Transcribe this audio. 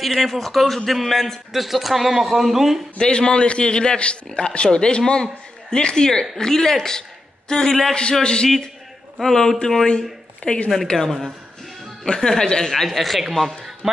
Iedereen voor gekozen op dit moment. Dus dat gaan we dan maar gewoon doen. Deze man ligt hier relaxed. Ah, zo, deze man ligt hier relaxed. Te relaxen zoals je ziet. Hallo Troy. Kijk eens naar de camera. Hij is echt een gekke man. Maar